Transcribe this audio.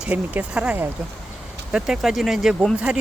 재밌게 살아야죠. 여태까지는 이제 몸살이.